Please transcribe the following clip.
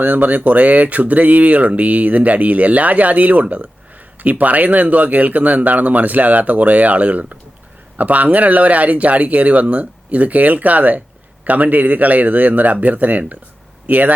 പറഞ്ഞ് കുറേ ക്ഷുദ്രജീവികളുണ്ട് ഈ ഇതിന്റെ അടിയിൽ, എല്ലാ ജാതിയിലും ഉണ്ടത്. ഈ പറയുന്നത് എന്തുവാ കേൾക്കുന്നത് എന്താണെന്ന് മനസ്സിലാകാത്ത കുറേ ആളുകളുണ്ട്. അപ്പോൾ അങ്ങനെയുള്ളവരാരും ചാടിക്കയറി വന്ന് ഇത് കേൾക്കാതെ കമൻറ്റ് എഴുതി കളയരുത് എന്നൊരു അഭ്യർത്ഥനയുണ്ട്.